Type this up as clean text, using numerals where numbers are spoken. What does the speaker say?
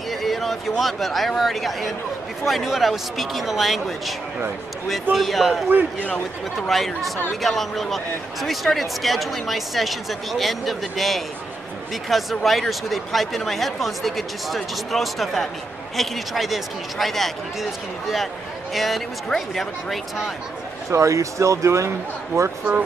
You know, if you want, but I already got. And before I knew it, I was speaking the language with the writers. So we got along really well. So we started scheduling my sessions at the end of the day, because the writers who they pipe into my headphones, they could just throw stuff at me. Hey, can you try this? Can you try that? Can you do this? Can you do that? And it was great. We'd have a great time. So are you still doing work for